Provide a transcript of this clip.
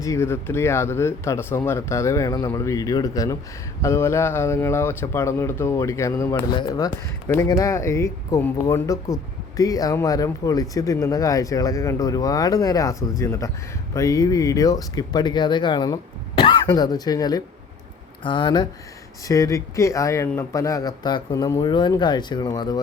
ജീവിതത്തിൽ യാതൊരു തടസ്സവും വരുത്താതെ വേണം നമ്മൾ വീഡിയോ എടുക്കാനും. അതുപോലെ നിങ്ങളെ ഒച്ചപ്പാടൊന്നും എടുത്ത് ഓടിക്കാനൊന്നും പാടില്ല. ഇവനിങ്ങനെ ഈ കൊമ്പ് കൊണ്ട് കുത്തി ആ മരം പൊളിച്ച് തിന്നുന്ന കാഴ്ചകളൊക്കെ കണ്ട് ഒരുപാട് നേരം ആസ്വദിച്ച് നിന്നിട്ടാ. അപ്പോൾ ഈ വീഡിയോ സ്കിപ്പ് അടിക്കാതെ കാണണം. എന്താണെന്ന് വെച്ച് കഴിഞ്ഞാൽ ആന ശരിക്ക് ആ എണ്ണപ്പന അകത്താക്കുന്ന മുഴുവൻ കാഴ്ചകളും അതുപോലെ.